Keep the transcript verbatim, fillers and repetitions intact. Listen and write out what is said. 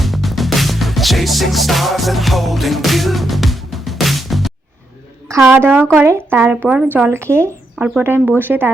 Chasing stars and holding you. খাওয়া দাওয়া করে তারপর জল খেয়ে অল্প টাইম বসে তার।